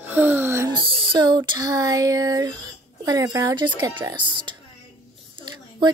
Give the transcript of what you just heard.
Oh, I'm so tired. Whatever, I'll just get dressed. What?